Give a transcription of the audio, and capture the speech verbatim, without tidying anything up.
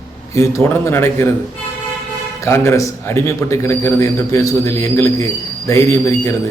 இது தொடர்ந்து நடக்கிறது. காங்கிரஸ் அடிமைப்பட்டு கிடக்கிறது என்று பேசுவதில் எங்களுக்கு தைரியம் இருக்கிறது.